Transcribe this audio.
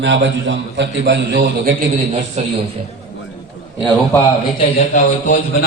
આ બાજુ આમ ફરતી બાજુ જોવો તો કેટલી બધી નર્સરીઓ છે, એના રોપા વેચાઈ જતા હોય તો જ.